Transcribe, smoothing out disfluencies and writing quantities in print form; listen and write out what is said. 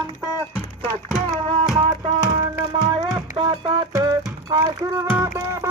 ಸತ್ಯವ್ವ ಮಾತಾನ ಮಾಯಪ್ಪ ತಾತ ಆಶೀರ್ವಾದ.